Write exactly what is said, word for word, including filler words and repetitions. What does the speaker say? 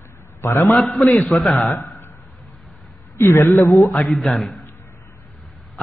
ಪರಮಾತ್ಮನೇ ಸ್ವತಃ ಇವೆಲ್ಲವೂ ಆಗಿದ್ದಾನೆ.